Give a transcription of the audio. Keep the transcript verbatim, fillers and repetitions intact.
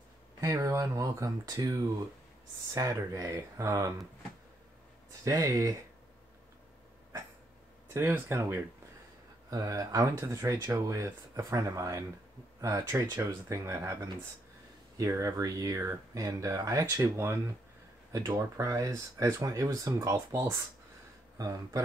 Hey everyone, welcome to Saturday. Um, today, today was kinda weird. Uh, I went to the trade show with a friend of mine. Uh, trade show is a thing that happens here every year, and uh, I actually won a door prize. I just won, it was some golf balls, um, but